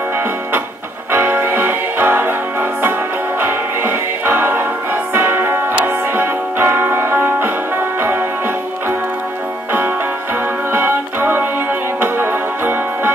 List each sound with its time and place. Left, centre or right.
1.1 s music: right
3.3 s music: right
10.7 s music: right